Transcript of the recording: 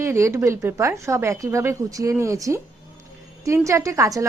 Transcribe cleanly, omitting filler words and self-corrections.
Red bell pepper সব একইভাবে কুচিয়ে নিয়েছি। 3-4টে কাঁচা।